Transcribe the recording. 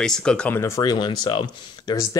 Basically coming to Freeland. So there's